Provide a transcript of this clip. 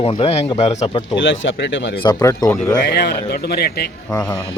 ತೊಗೊಂಡ್ರೆ ಹೆಂಗೆ, ಬೇರೆ ಸಪ್ರೇಟ್ ತೊಗೊಂಡ್ರೆ? ಇಲ್ಲ, ಸಪ್ರೇಟೇ ಮಾರಿ. ಸಪ್ರೇಟ್ ತೊಗೊಂಡ್ರೆ. ದೊಡ್ಡ ಮರಿ ಅಟ್ಟೆ. ಹಾಂ.